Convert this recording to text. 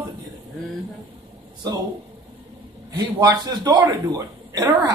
Did it. Mm-hmm. So he watched his daughter do it at her house.